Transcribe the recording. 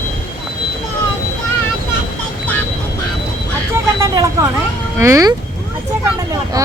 അച്ഛയെ കണ്ടതിന്റെ ഇളക്കമാണേ. അച്ഛയെ കണ്ടതിന്റെ.